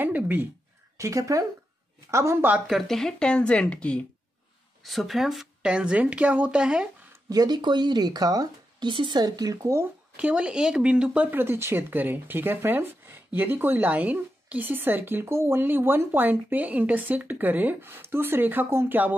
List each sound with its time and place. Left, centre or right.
0.0 s a sound: right
0.9 s speech: right
2.9 s speech: centre
4.8 s a woman's voice: centre
7.2 s speech: right
8.8 s speech: right
10.1 s a woman's voice: centre
11.2 s speech: right